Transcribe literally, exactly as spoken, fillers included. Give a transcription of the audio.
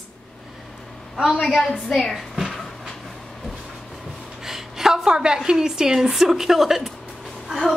Oh my god, it's there. How far back can you stand and still kill it? Oh.